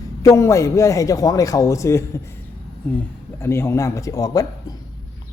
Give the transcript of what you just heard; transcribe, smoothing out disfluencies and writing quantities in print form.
จ่งไว้เพื่อให้เจ้าของได้เข้าซื่อ อันนี้ห้องน้ำก็สิออกเบิด